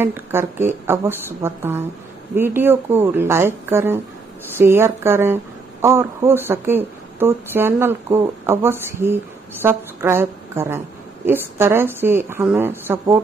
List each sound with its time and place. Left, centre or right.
0.0 s a woman's voice: centre